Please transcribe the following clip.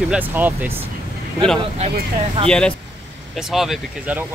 Let's halve this. I will share half. Yeah, let's halve it because I don't want.